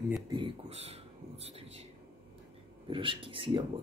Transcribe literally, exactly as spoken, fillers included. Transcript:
У меня перекус. Вот смотрите. Пирожки с яблоком.